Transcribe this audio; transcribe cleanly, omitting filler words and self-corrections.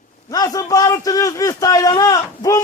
Nasıl bağırtırıyoruz biz Taylan'a? Bu.